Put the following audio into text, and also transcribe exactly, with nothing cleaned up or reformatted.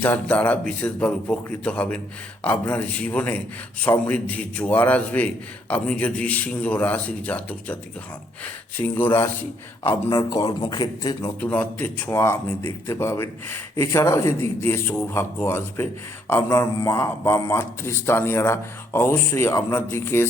তার দ্বারা বিশেষভাবে উপকৃত হবেন। আপনার জীবনে সমৃদ্ধির জোয়ার আসবে আপনি যদি সিংহ রাশির জাতক জাতিকা হন। সিংহ রাশি, আপনার কর্মক্ষেত্রে নতুনত্বের ছোঁয়া আপনি দেখতে পাবেন। এছাড়াও যে দিক দিয়ে সৌভাগ্য আসবে, আপনার মা বা মাতৃস্থানীয়রা অবশ্যই আপনার দিকে।